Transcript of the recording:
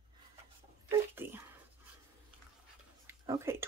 50. Okay,